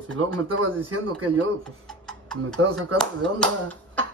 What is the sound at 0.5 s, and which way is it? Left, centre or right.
Speech, right.